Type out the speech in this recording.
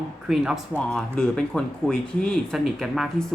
Queen of Swords หรือเป็นคนคุยที่สนิทกันมากที่สุด